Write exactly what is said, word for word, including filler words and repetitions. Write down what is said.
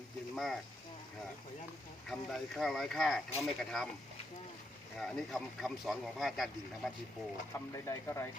เย็นมากฮะ คำใดค่าไร้ค่าถ้าไม่กระทำ อ่าอันนี้คำคำสอนของพระอาจารย์ดิ่งธรรมทีโป ทำใด ๆ ก็ไร้